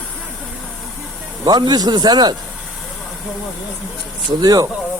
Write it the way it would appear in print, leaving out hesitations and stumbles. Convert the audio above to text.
Var mı bir sıkıntı Serhat? Sıkıntı yok.